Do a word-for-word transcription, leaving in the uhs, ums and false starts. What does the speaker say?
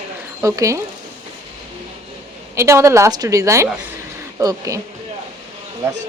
ওকে, এটা আমাদের last design. Okay. Last.